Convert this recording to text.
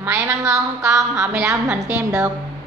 Mà em ăn ngon không con? Họ mày làm mình cho em được.